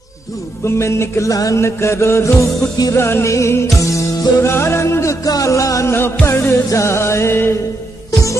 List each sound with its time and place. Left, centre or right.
0.7 s music: left